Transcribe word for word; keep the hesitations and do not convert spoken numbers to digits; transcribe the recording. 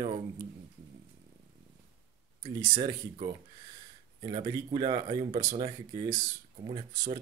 Lisérgico. En la película hay un personaje que es como una suerte